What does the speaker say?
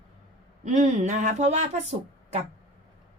นะคะเพราะว่าพระศุกร์กับ